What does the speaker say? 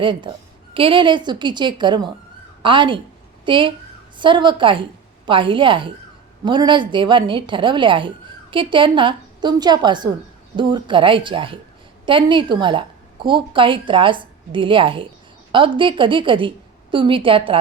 केलेले चुकीचे कर्म आणि ते सर्व काही पाहिले आहे. म्हणूनच देवांनी ठरवले आहे की त्यांना तुमच्यापासून दूर करायचे आहे. त्यांनी तुम्हाला खूप काही त्रास दिले आहे. अगदी कधीकधी तुम्ही त्या त्रास.